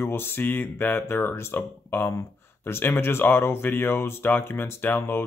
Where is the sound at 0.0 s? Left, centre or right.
Left.